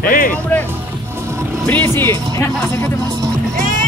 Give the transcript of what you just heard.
¿Cuál es tu nombre? Brisi. Acércate más.